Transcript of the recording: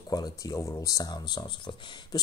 Quality, overall sound, and so on and so forth.